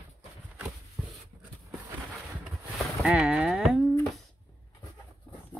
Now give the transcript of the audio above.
And it's